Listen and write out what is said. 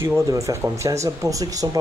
De me faire confiance. Pour ceux qui ne sont pas